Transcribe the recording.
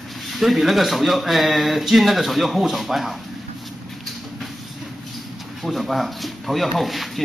这边那个手要，进那个手要后手摆好，后手摆好，头要后进。